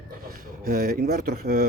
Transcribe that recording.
Інвертор.